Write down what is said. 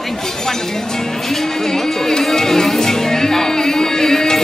Thank you. Wonderful.